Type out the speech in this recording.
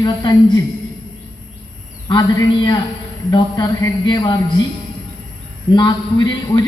25-ൽ ആദരണീയ doctor ഹെഡ്ഗേവാർജി നാഗ്പൂരിൽ ഒരു